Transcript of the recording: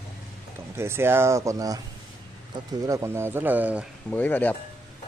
Tổng thể xe còn các thứ là còn rất là mới và đẹp.